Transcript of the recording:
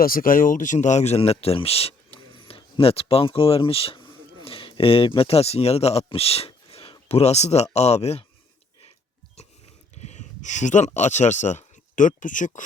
Burası gaya olduğu için daha güzel net vermiş. Net banko vermiş. Metal sinyali de atmış. Burası da abi şuradan açarsa 4.5.